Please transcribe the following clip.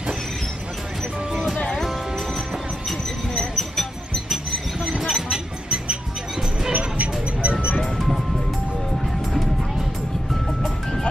There's four there. In there. Come with that, Mum.